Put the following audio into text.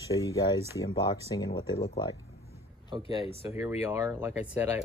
Show you guys the unboxing and what they look like. Okay, so here we are. Like I said, I